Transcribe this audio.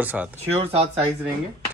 7। 6 और 7 साइज रहेंगे।